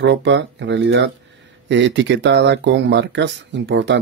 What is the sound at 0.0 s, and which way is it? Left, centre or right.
Speech, right.